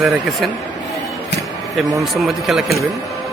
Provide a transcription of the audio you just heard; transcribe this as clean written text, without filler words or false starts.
রেখেছেন। এই মঞ্চের মধ্যে খেলা খেলবেন।